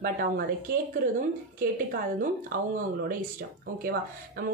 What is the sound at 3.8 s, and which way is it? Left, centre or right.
Speech, right.